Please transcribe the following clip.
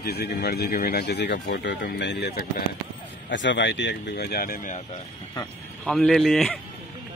किसी की मर्जी के बिना किसी का फोटो तुम नहीं ले सकता है। और सब IT 2000 में आता है। हम ले लिए।